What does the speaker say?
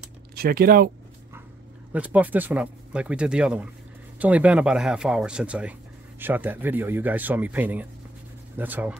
Check it out. Let's buff this one up like we did the other one. It's only been about a half hour since I shot that video. You guys saw me painting it. That's how.